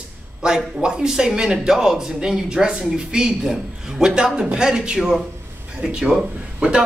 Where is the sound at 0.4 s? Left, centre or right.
Centre.